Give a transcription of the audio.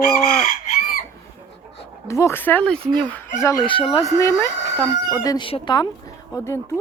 Двох селезнів залишила з ними. Там один ще там, один тут.